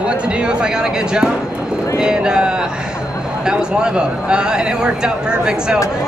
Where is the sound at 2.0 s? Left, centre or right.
Centre.